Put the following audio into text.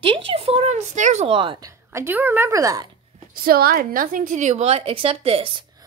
Didn't you fall down the stairs a lot? I do remember that. So I have nothing to do but except this.